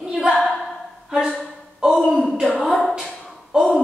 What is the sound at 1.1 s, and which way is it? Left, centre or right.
Speech, right.